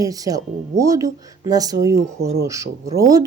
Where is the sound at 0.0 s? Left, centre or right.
Centre.